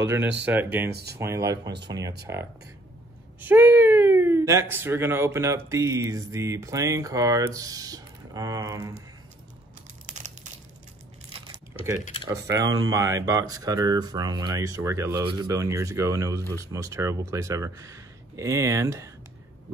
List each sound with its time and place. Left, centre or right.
0.5 s speech: centre
0.8 s speech: right
1.1 s speech: centre
10.0 s crumpling: right
11.3 s crumpling: centre
12.0 s speech: left
12.4 s speech: centre